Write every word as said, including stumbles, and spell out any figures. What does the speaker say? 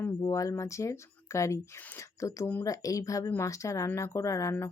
বোয়াল মাছের কারি। তো তোমরা এইভাবে মাছটা রান্না করো আর রান্না।